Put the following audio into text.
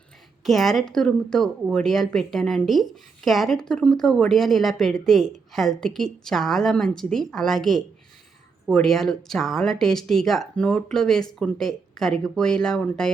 Carrot తురుముతో వడియాలు పెట్టానండి. Carrot తురుముతో వడియాలు ఇలా పెడితే హెల్త్కి చాలా మంచిది. అలాగే వడియాలు చాలా టేస్టీగా నోట్లో వేసుకుంటే కరిగిపోయేలా ఉంటాయి.